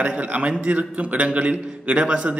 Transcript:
அறைகள் அமைந்திருக்கும் இடங்களில் இடவசதி.